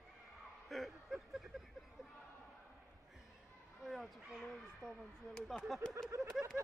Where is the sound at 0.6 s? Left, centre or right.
Centre.